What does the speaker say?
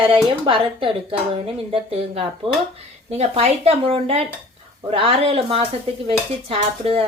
வரையும் வறுத்து எடுக்க வேணும் இந்த தேங்காய்ப்பூ. நீங்கள் பைத்த முருண்டை ஒரு 6-7 மாதத்துக்கு வச்சு சாப்பிடுறதா.